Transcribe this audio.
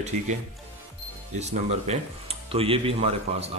ठीक है, इस नंबर पे। तो ये भी हमारे पास।